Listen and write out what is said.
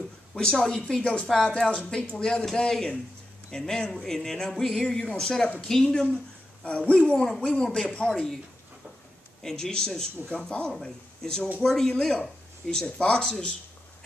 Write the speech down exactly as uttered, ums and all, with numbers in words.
We saw you feed those five thousand people the other day, and, and man, and, and we hear you're gonna set up a kingdom. Uh, we wanna, we wanna be a part of you. And Jesus says, well, come follow me. And so, well, where do you live? He said, foxes.